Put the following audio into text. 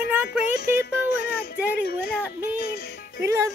We're not great people, we're not dirty, we're not mean. We love.